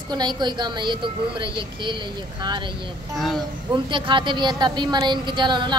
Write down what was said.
इसको नहीं कोई गम है, ये तो घूम रही है, खेल रही है, खा रही है। घूमते खाते भी हैं तब भी मन इनके जलन होला।